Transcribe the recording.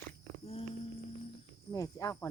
แม่สิเอาก่อน